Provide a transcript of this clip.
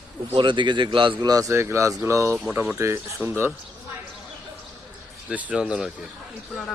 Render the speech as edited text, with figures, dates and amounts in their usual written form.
উপরের দিকে যে গ্লাসগুলো আছে, গ্লাসগুলো মোটামুটি সুন্দর, দৃষ্টিনন্দন আর কি।